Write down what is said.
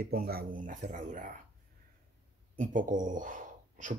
Ponga una cerradura un poco.